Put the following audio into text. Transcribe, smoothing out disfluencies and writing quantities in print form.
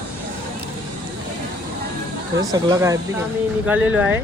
हे सगळं काय, आम्ही निघालेलो आहे.